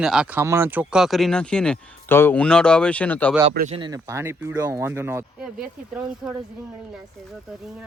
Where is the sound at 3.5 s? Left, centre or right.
Right; by 6.4 s centre.